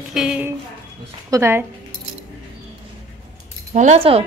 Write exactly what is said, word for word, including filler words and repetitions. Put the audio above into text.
কি কোথায় ভালো আছো?